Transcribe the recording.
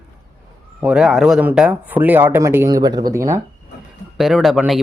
ஒரு 60 முட்டை fully automatic incubator பார்த்திங்கன்னா பெருவிடை பண்ணைக்கு.